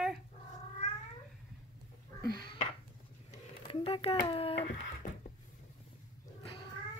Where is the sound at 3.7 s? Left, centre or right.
Left.